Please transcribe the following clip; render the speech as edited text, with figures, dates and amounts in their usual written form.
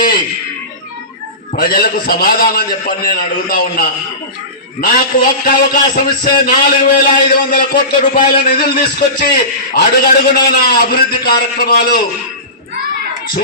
ప్రజలకు సమాధానం చెప్పని నేను అడుగుతా ఉన్నా. నాకు ఒక్క అవకాశం ఇస్తే 4,500 కోట్ల రూపాయల నిధులు తీసుకొచ్చి అడుగడుగునా నా అభివృద్ధి కార్యక్రమాలు.